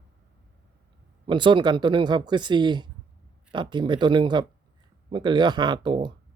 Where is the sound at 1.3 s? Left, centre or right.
Centre.